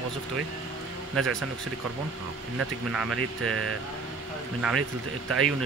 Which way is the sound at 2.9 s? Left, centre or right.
Centre.